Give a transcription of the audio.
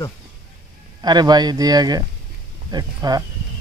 আরে ভাই, দিয়ে আগে এক পা।